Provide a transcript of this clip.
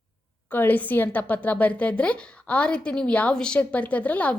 ಕಳಿಸಿ ಅಂತ ಪತ್ರ ಬರಿತಾ ಇದ್ದರೆ, ಆ ರೀತಿ ನೀವು ಯಾವ ವಿಷಯಕ್ಕೆ ಬರಿತಾ ಇದ್ರಲ್ಲ ಆ.